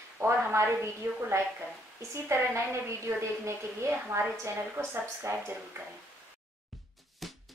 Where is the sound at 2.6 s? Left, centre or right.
Right.